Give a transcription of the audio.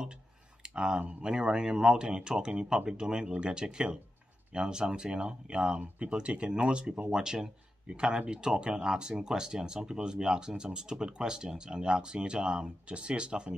When you're running your mouth and you talk in the public domain, it will get you killed. You understand what I'm saying? Now? People taking notes, people watching. You cannot be talking and asking questions. Some people will be asking some stupid questions and they're asking you to say stuff and